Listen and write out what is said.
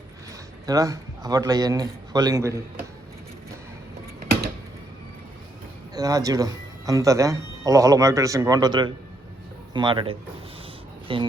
చూడ అప్పట్లో ఇవన్నీ ఫోల్డింగ్ బెడ్. చూడు అంతదే. Hello hello, mic testing 1 2 3 మాట్లాడేది.